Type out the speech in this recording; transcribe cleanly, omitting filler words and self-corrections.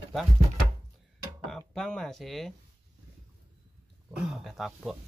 Bang. Abang Mas e. Pakai tabok.